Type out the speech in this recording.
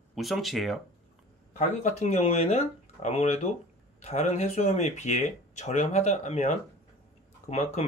물성치예요. 가격 같은 경우에는 아무래도 다른 해수염에 비해 저렴하다면 그만큼